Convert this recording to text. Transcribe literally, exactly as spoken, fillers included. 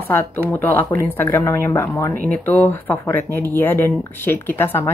Satu mutual aku di Instagram namanya Mbak Mon. Ini tuh favoritnya dia dan shade kita sama.